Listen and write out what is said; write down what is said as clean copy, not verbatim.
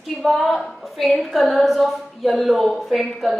किंवा faint colours of yellow, faint colour.